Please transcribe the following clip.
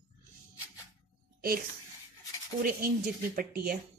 एक पूरे इंच जितनी पट्टी है।